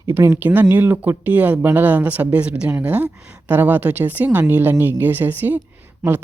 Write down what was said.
ఇప్పుడు నేను కింద నీళ్లు కొట్టి అది బండలు అదంతా సబ్బేసి రుద్దినాను కదా, తర్వాత వచ్చేసి ఆ నీళ్ళన్నీ ఇగ్గేసేసి మళ్ళీ.